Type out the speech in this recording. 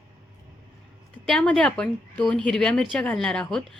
तर त्यामध्ये आपण 2 हिरव्या मिरच्या घालणार आहोत.